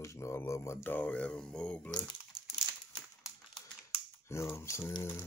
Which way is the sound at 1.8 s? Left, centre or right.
Left.